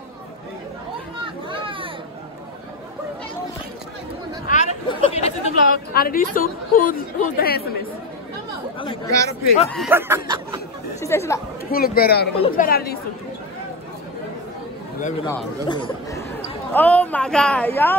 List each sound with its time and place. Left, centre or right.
1.2 s a sound: centre
4.5 s a woman's voice: centre
8.7 s speech: centre
9.8 s speech: centre
11.0 s speech: centre
11.7 s a man's voice: left
15.2 s speech: centre